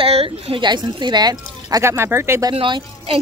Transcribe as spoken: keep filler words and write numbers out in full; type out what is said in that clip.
You guys can see that. I got my birthday button on. And